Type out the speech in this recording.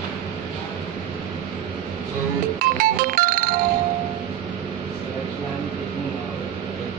So, select.